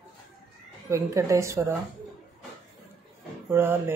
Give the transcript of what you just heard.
Venkateswara.